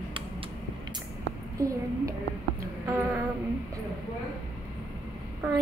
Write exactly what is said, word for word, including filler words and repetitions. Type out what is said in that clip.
And, um,